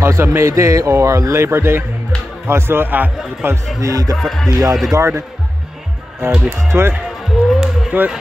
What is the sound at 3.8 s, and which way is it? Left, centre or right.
Speech, right.